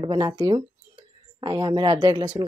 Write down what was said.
बनाती हूँ। यहाँ मेरा अदरक लहसुन।